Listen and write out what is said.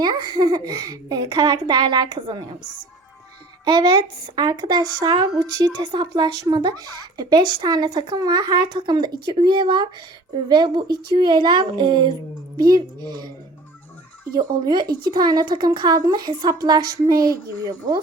Karakterler kazanıyoruz. Evet arkadaşlar, bu çift hesaplaşmada 5 tane takım var. Her takımda 2 üye var ve bu iki üyeler bir oluyor. 2 tane takım kaldı mı hesaplaşmaya giriyor bu.